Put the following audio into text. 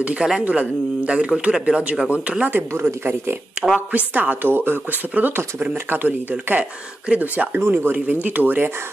Di calendula d'agricoltura biologica controllata e burro di karité. Ho acquistato questo prodotto al supermercato Lidl, che credo sia l'unico rivenditore.